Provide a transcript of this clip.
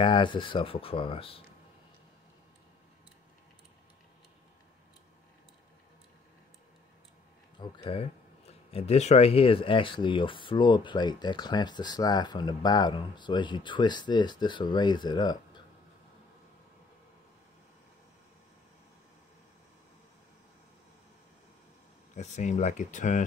Guides itself across. Okay. And this right here is actually your floor plate that clamps the slide from the bottom. So as you twist this, this will raise it up. That seems like it turns.